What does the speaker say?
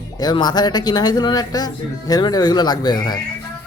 এবার মাথায় একটা কিনা হয়েছিল না একটা হেলমেট, ওইগুলো লাগবে ভাই।